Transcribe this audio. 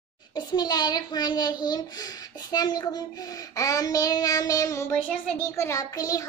बिस्मिल्लाहिर्रहमानिर्रहीम। अस्सलाम वालेकुम। मेरा नाम है मुबशर सदीक और आपके लिए।